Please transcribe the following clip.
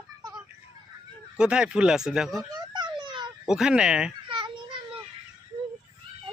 কোথায় ফুল আছে দেখো ওখানে।